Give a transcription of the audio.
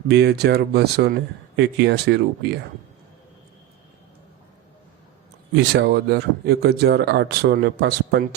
2281 રૂપિયા. વિસાવદર 1800 ને.